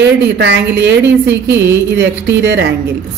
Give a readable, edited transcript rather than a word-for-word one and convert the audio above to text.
Triangle ఏడిసికి ఇది exterior angle.